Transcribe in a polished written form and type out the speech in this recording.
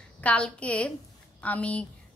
কালকে আমি।